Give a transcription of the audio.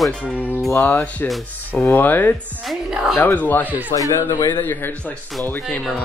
Was luscious. What? I know. That was luscious. Like the way that your hair just like slowly came around.